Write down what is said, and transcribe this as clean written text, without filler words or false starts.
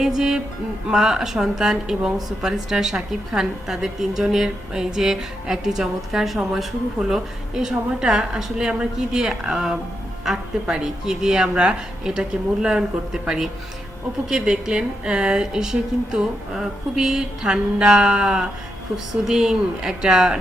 এই যে মা সন্তান এবং সুপারস্টার শাকিব খান, তাদের তিনজনের এই যে একটি চমৎকার সময় শুরু হলো, এই সময়টা আসলে আমরা কি দিয়ে আঁকতে পারি, কি দিয়ে আমরা এটাকে মূল্যায়ন করতে পারি? অপুকে দেখলেন, সে কিন্তু খুবই ঠান্ডা, খুব সুদিং একটা।